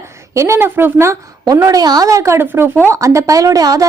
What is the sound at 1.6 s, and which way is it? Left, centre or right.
A woman's voice, right.